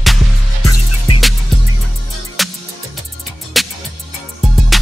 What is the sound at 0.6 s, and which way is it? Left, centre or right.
Music, left.